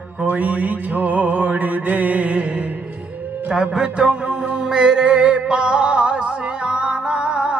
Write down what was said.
कोई छोड़ दे, तब तुम मेरे पास आना।